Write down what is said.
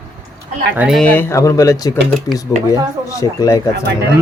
आणि आपण पहिला चिकनचा पीस बघूया, शेकलाय का चांगला.